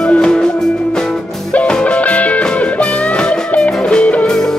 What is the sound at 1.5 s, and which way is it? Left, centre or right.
Music, centre.